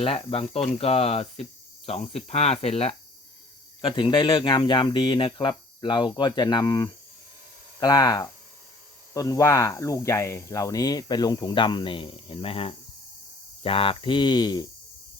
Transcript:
และบางต้นก็12-15 เซนแล้ว ก็ถึงได้เลิกงามยามดีนะครับ เราก็จะนำ กล้า ต้นว่าลูกใหญ่เหล่านี้ไปลงถุงดำนี่เห็นไหมฮะ จากที่